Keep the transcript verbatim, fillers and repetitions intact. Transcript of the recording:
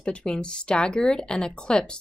Between staggered and eclipsed.